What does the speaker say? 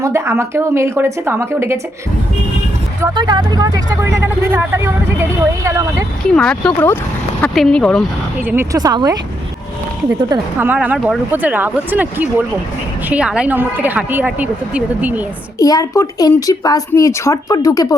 মধ্যে আমাকেও মেল করেছে, তো আমাকেও ডেকেছে। যতই তাড়াতাড়ি করার চেষ্টা করি না কেন, কিন্তু তাড়াতাড়ি হলো না, সেই দেরি হয়েই গেল আমাদের। কি মারাত্মক রোদ আর তেমনি গরম। এই যে মেট্রো সাবওয়ে, ভেতরটা দেখ। আমার আমার বড় উপর যে রাগ হচ্ছে না কি বলবো, সেই 2.5 নম্বর থেকে হাঁটিয়ে হাঁটিয়ে ভেতর দিয়ে ভেতর দিয়ে নিয়ে এসছে। Airport entry pass নিয়ে ঝটপট ঢুকে।